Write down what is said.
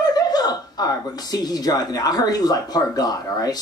Nigga! Alright, but you see, he's driving it. I heard he was like part God, alright?